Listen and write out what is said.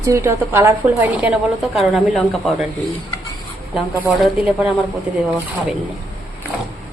খিচুড়িটা অত কালারফুল হয়নি কেন বলো তো? কারণ আমি লঙ্কা পাউডার দিইনি। লঙ্কা পাউডার দিলে পরে আমার পতিদেব বাবা খাবেন না।